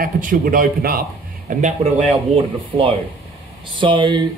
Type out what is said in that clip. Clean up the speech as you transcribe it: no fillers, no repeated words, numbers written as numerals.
Aperture would open up and that would allow water to flow. So